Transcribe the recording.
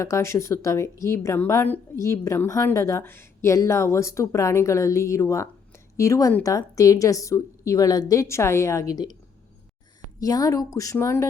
ಪ್ರಕಾಶಿಸುತ್ತವೆ. ಈ ಬ್ರಹ್ಮಾಂಡದ ಎಲ್ಲ ವಸ್ತು ಪ್ರಾಣಿಗಳಲ್ಲಿ ಇರುವಂಥ ತೇಜಸ್ಸು ಇವಳದ್ದೇ ಛಾಯೆಯಾಗಿದೆ. ಯಾರು ಕೂಷ್ಮಾಂಡ.